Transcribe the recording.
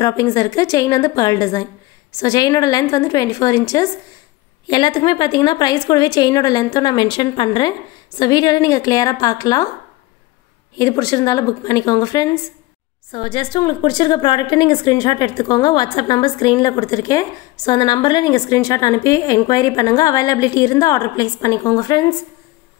Droppings இருக்குது. Chain வந்து pearl design. So செயினோட length வந்து 24 இன்ச்சஸ். எல்லாத்துக்குமே பார்த்தீங்கன்னா ப்ரைஸ் கூடவே செயினோட லென்த்தும் நான் மென்ஷன் பண்ணுறேன். ஸோ வீடியோவில் நீங்கள் கிளியராக பார்க்கலாம். இது பிடிச்சிருந்தாலும் புக் பண்ணிக்கோங்க friends. So just உங்களுக்கு பிடிச்சிருக்க ப்ராடக்ட்டை நீங்கள் ஸ்க்ரீன்ஷாட் எடுத்துக்கோங்க. வாட்ஸ்அப் நம்பர் ஸ்க்ரீனில் கொடுத்துருக்கேன். ஸோ அந்த நம்பரில் நீங்கள் ஸ்க்ரீன்ஷாட் அனுப்பி என்கொயரி பண்ணுங்கள். அவைலபிலிட்டி இருந்தால் ஆர்டர் ப்ளேஸ் பண்ணிக்கோங்க ஃப்ரெண்ட்ஸ்.